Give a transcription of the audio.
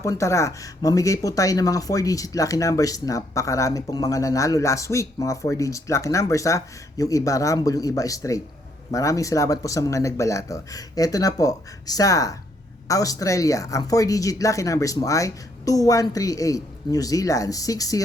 Tara, mamigay po tayo ng mga 4-digit lucky numbers. Napakarami pong mga nanalo last week. Mga 4-digit lucky numbers ha. Yung iba rumble, yung iba straight. Maraming salamat po sa mga nagbalato. Ito na po, sa Australia, ang 4-digit lucky numbers mo ay 2138, New Zealand 60.